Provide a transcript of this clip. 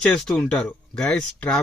చేస్తూ ఉంటారు. గైస్,